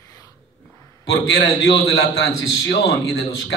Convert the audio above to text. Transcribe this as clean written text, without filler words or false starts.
Porque era el Dios de la transición y de los cambios.